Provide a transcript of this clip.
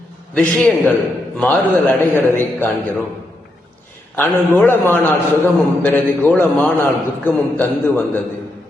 விஷயங்கள் மாறுதல் அடைகிறதை காண்கிறோம். அனுகூலமானால் சுகமும் பிரதிகூலமானால் துக்கமும் தந்து வந்தது.